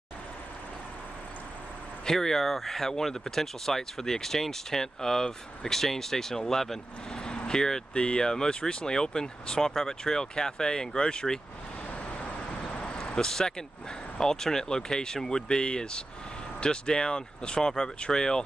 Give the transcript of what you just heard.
Here we are at one of the potential sites for the exchange tent of Exchange Station 11, here at the most recently opened Swamp Rabbit Trail Cafe and Grocery. The second alternate location would be is just down the Swamp Rabbit Trail.